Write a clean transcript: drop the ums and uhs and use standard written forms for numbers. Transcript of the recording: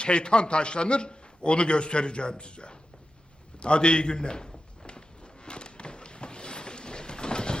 Şeytan taşlanır, onu göstereceğim size. Hadi iyi günler.